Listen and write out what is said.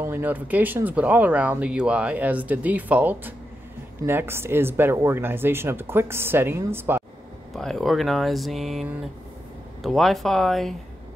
Only notifications, but all around the UI as the default. Next is better organization of the quick settings by organizing the Wi-Fi.